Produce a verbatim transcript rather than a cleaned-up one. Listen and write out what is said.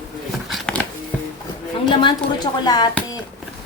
Ang laman, puro tsokolate.